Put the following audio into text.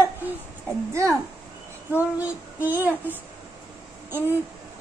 Your with in.